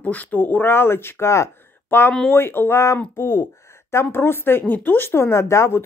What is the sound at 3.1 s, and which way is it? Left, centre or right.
Speech, left.